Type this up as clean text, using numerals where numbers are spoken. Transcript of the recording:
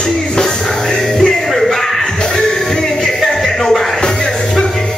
Jesus, he ain't revived. He didn't get back at nobody. He just took it.